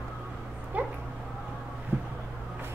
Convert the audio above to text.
Look.